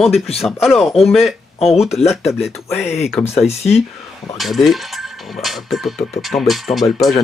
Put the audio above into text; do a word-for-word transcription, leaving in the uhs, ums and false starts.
Des plus simples. Alors, on met en route la tablette. Ouais, comme ça ici. On va regarder. On va hop, hop, hop, hop, t'emballe, t'emballe pas.